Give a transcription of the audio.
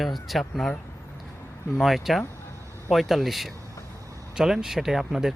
হচ্ছে আপনার 9:45-এ। চলেন সেটাই আপনাদের।